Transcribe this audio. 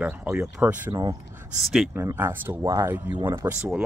Or your personal statement as to why you want to pursue a